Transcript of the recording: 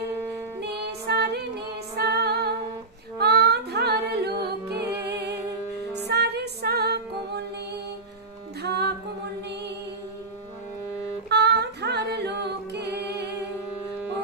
নি সারে নি সা, আধার লোকে সারে সা কোমল নি ধা কোমল নি, আধার লোকে।